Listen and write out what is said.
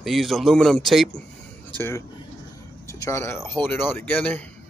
They used aluminum tape to try to hold it all together.